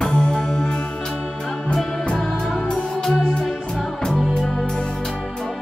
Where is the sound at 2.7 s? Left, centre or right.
Centre.